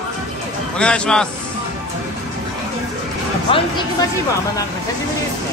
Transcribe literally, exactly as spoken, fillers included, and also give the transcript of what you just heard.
お願いします。パンチングマシンもあんまなんか久しぶりですね。